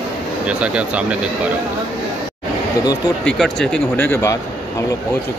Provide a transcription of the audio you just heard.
जैसा कि आप सामने देख पा रहे हो। तो दोस्तों टिकट चेकिंग होने के बाद हम लोग पहुंच चुके।